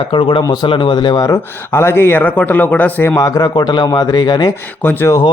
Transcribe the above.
అక్కడ కూడా మొసళ్ళను వదిలేవారు. అలాగే ఎర్రకోటలో కూడా సేమ్ ఆగ్రా కోటలో మాదిరిగానే కొంచెం.